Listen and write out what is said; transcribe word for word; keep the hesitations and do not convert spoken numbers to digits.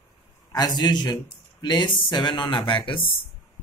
As usual, place seven on abacus.